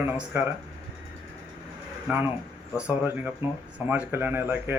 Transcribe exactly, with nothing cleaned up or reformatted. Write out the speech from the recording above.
ನಮಸ್ಕಾರ. ನಾನು ಬಸವರಾಜ್ ನಿಂಗಪ್ಪನವ್ರು, ಸಮಾಜ ಕಲ್ಯಾಣ ಇಲಾಖೆ.